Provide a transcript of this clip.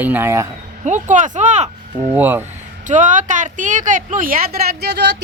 લઈને આયા. હું કહો છો? ઓવ. જો કાર્તિક, એટલું યાદ રાખજે, જો.